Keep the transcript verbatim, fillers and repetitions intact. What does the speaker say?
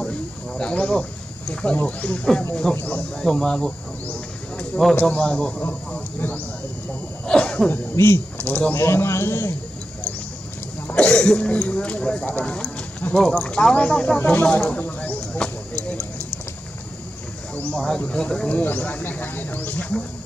Thơm mà bộ. Ô thơm mà bộ. Vi. Bộ thơm bộ. Bộ. Thơm mà bộ. Thơm mà hai cái thơm.